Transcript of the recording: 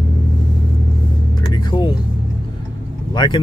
Pretty cool. Liking